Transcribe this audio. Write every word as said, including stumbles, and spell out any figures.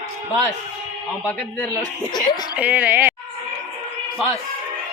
Pass, அவன் பக்கத்து தெருல. ஏலே. பாஸ்.